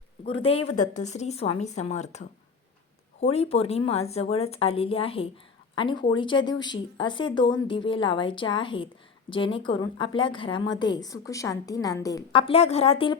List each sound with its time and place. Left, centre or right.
0.3 s speech: left